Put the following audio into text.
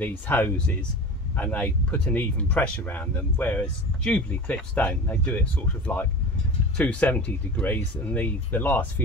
These hoses, and they put an even pressure around them, whereas Jubilee clips don't. They do it sort of like 270 degrees, and the last few